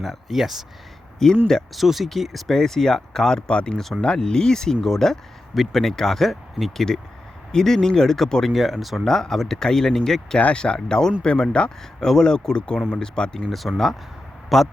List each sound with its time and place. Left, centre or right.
0.0 s speech: centre
1.2 s speech: centre
1.7 s speech: centre
9.0 s speech: centre
10.3 s speech: left
11.9 s speech: centre
13.5 s speech: centre